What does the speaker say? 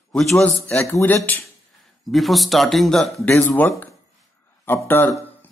which was accurate before starting the day's work. After